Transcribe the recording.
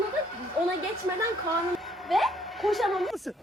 Ona geçmeden Kaan'ın ve koşamamış.